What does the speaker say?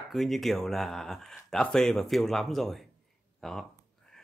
Cứ như kiểu là đã phê và phiêu lắm rồi. Đó.